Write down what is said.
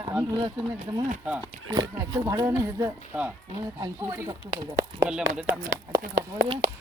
आणि तुला असं एकदम ते सायकल भाडं आणि ह्याचं म्हणून एक 80 रुपये टाकतो सगळं. गल्ल्यामध्ये टाकताय. आणि ते साठवायचे.